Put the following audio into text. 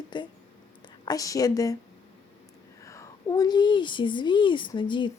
А ще де? У лісі, звісно, діти.